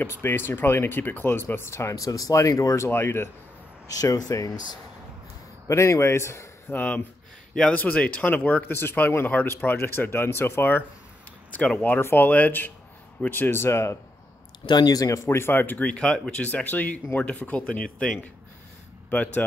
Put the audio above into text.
Up space, and you're probably going to keep it closed most of the time. So the sliding doors allow you to show things. But anyways, yeah, this was a ton of work. This is probably one of the hardest projects I've done so far. It's got a waterfall edge, which is done using a 45-degree cut, which is actually more difficult than you'd think. But